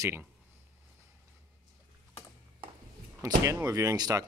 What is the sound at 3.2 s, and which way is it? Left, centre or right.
Speech, right.